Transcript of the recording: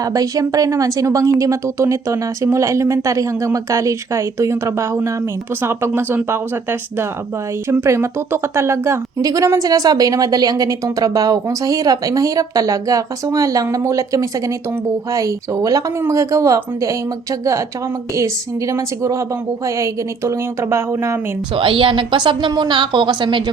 Abay, syempre naman, sino bang hindi matuto nito na simula elementary hanggang mag-college ka, ito yung trabaho namin. Tapos nakapagmason pa ako sa TESDA, abay, syempre, matuto ka talaga. Hindi ko naman sinasabi na madali ang ganitong trabaho. Kung sa hirap, ay mahirap talaga. Kaso nga lang, namulat kami sa ganitong buhay. So, wala kaming magagawa kundi ay magtiyaga at saka magtiis. Hindi naman siguro habang buhay ay ganito lang yung trabaho namin. So, ayan, nagpasab na muna ako kasi medyo